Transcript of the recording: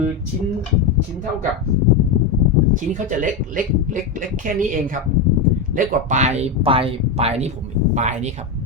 ชิ้นเท่ากับ ชิ้นเขาจะเล็กเล็กเล็กเล็กแค่นี้เองครับ เล็กกว่าปลายนี้ผมปลายนี้ครับ